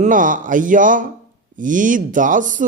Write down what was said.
అయ్యా, ఈ దాసు.